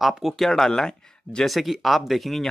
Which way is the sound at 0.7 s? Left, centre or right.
Left.